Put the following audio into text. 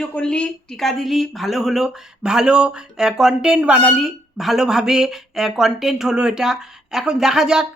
করলি, টিকা দিলি, ভালো হলো, ভালো কন্টেন্ট বানালি, ভালোভাবে কন্টেন্ট হলো এটা। এখন দেখা যাক।